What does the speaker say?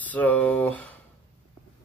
So.